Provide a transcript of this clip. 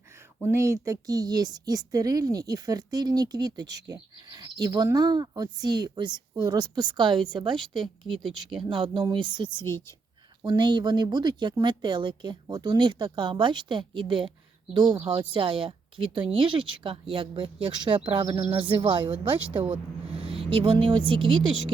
У неї такі є і стерильні, і фертильні квіточки. І вона оці ось розпускаються, бачите, квіточки на одному із суцвіть. У неї вони будуть як метелики. От у них така, бачите, іде довга оця квітоніжечка, якби, якщо я правильно називаю, от бачите, от. І вони оці квіточки.